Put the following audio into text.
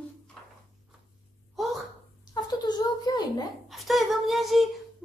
Ωχ, αυτό το ζώο ποιο είναι; Αυτό εδώ μοιάζει.